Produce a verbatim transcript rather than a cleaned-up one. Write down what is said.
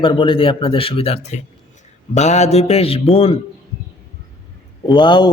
একবার বলে দিই আপনাদের সুবিধার্থে। বা দুই পেশ বুন, ওয়াও।